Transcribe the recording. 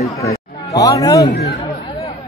2-1